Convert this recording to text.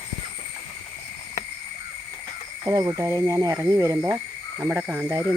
അതാ കൂട്ടുകാരെ, ഞാൻ ഇറങ്ങി വരുമ്പോൾ നമ്മുടെ കാന്താരി.